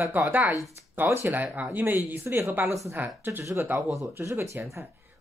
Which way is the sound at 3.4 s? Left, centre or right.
Right.